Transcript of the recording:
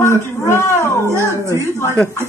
Rock and roll! Yeah, dude, like, I